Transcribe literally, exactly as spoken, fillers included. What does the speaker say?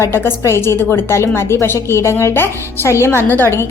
വട്ടമൊക്കെ spray ചെയ്ത് കൊടുത്താലും മതി. പക്ഷേ കീടങ്ങളുടെ ശല്യം വന്നു തുടങ്ങി.